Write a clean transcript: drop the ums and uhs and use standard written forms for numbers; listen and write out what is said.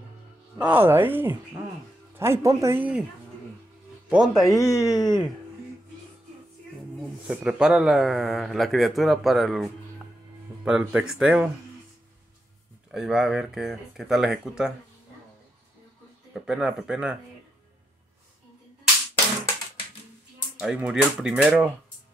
No, de ahí. Ay, ponte ahí. Ponte ahí. Se prepara la criatura para el texteo. Ahí va a ver qué tal ejecuta. Pepena, Pepena. Ahí murió el primero.